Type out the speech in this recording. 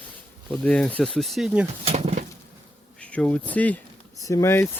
Подивимося сусідню, що у цій сімейці.